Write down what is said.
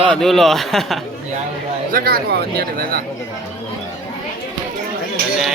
દુલો. અને.